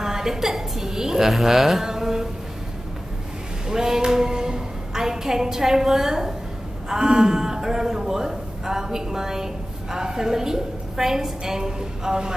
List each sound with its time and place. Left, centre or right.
0.0 s a man's voice: centre
3.6 s a woman's voice: centre